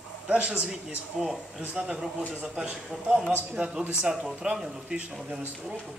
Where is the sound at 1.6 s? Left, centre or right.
Centre.